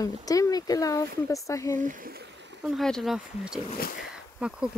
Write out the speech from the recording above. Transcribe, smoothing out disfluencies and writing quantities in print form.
Mit dem Weg gelaufen bis dahin und heute laufen wir mit dem Weg. Mal gucken.